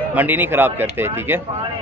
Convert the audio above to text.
मंडी नहीं ख़राब करते, ठीक है।